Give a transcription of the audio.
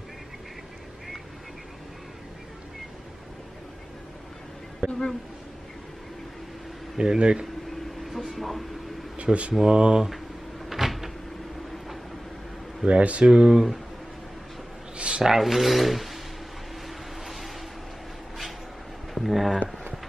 The room. Yeah, look. So small. So small. Restroom. Shower. Nah.